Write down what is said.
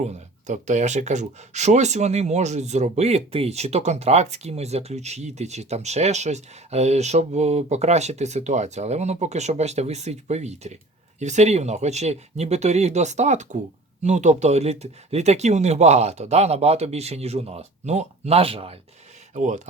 Тобто я ще кажу, щось вони можуть зробити, чи то контракт з кимось заключити, чи там ще щось, щоб покращити ситуацію. Але воно поки що, бачите, висить в повітрі. І все рівно, хоч і нібито ріг достатку, ну тобто літаків у них багато, да, набагато більше, ніж у нас. Ну, на жаль. От.